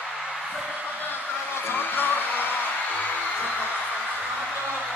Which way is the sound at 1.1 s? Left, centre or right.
Left.